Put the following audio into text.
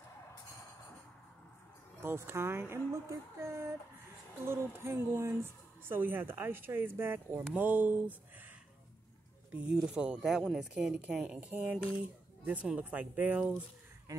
Both kind. And look at that, the little penguins. So we have the ice trays back or moles. Beautiful. That one is candy cane and candy. This one looks like bells. And